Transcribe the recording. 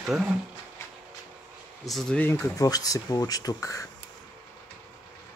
За да видим какво ще се получи тук.